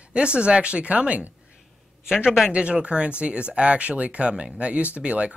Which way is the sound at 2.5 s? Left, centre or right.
Right.